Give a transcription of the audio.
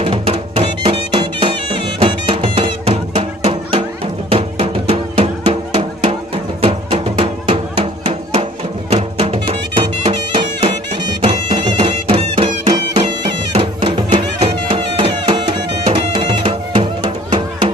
(no speech)